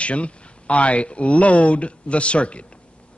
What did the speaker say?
I load the circuit.